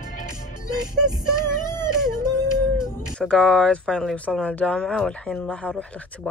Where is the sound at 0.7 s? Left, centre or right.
Centre.